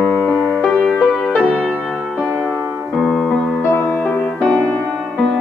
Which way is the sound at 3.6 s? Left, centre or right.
Left.